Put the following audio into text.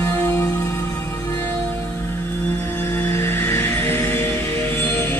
(no speech)